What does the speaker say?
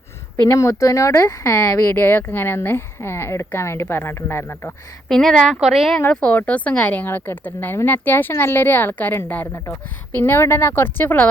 പിന്നെ മുത്തുവിനോട് വീഡിയോയൊക്കെ ഇങ്ങനെ ഒന്ന് എടുക്കാൻ വേണ്ടി പറഞ്ഞിട്ടുണ്ടായിരുന്നു കേട്ടോ. പിന്നെ ഇതാ കുറേ ഞങ്ങൾ ഫോട്ടോസും കാര്യങ്ങളൊക്കെ എടുത്തിട്ടുണ്ടായിരുന്നു. പിന്നെ അത്യാവശ്യം നല്ലൊരു ആൾക്കാരുണ്ടായിരുന്നു കേട്ടോ. പിന്നെ ഇവിടെ ഇതാ കുറച്ച് ഫ്ലവർ.